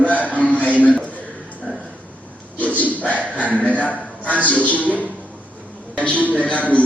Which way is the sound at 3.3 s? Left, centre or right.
Left.